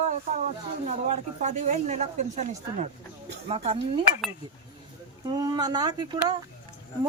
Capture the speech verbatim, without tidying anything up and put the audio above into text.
వచ్చి ఉన్నాడు, వాడికి పదివేలు నెలకు పెన్షన్ ఇస్తున్నాడు. మాకు అన్ని అభివృద్ధి. నాకు కూడా.